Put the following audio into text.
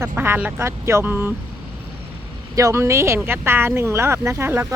สะพานแล้วก็จม นี่เห็นกระตาหนึ่งรอบนะคะ แล้วก็